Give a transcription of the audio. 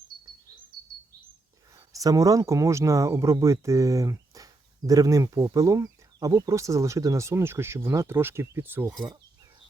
Саму ранку можна обробити деревним попелом або просто залишити на сонечку, щоб вона трошки підсохла.